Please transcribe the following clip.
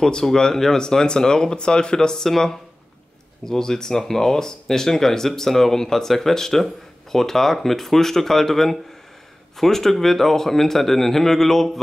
Zugehalten. Wir haben jetzt 19 Euro bezahlt für das Zimmer. So sieht es nochmal aus. Ne, stimmt gar nicht. 17 Euro ein paar zerquetschte pro Tag mit Frühstück halt drin. Frühstück wird auch im Internet in den Himmel gelobt.